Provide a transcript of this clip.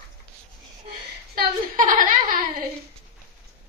सब लड़ा है।